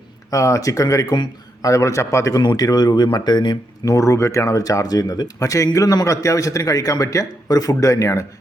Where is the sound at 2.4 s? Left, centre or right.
Left.